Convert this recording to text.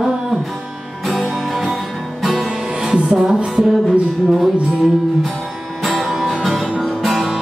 Завтра будет новый день.